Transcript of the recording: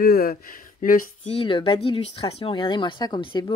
Le style d'illustration, regardez-moi ça comme c'est beau.